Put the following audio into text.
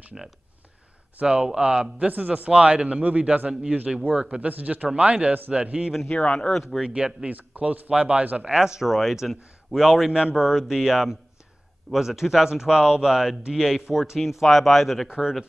It. So this is a slide, and the movie doesn't usually work, but this is just to remind us that even here on Earth we get these close flybys of asteroids, and we all remember the, was it 2012 DA-14 flyby that occurred at